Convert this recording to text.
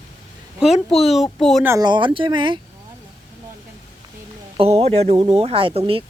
พื้นปูนอ่ะร้อนใช่ไหม ร้อนนะเขานอนกันเต็มเลย โอ้เดี๋ยวหนูถ่ายตรงนี้